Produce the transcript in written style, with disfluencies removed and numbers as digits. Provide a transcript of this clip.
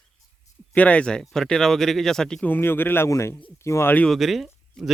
पेरायचा आहे. फरटेरा वगैरे याच्यासाठी की हुमणी वगैरे लागू नये किंवा अळी वगैरे.